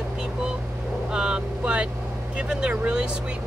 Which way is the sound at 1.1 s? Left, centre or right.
Centre.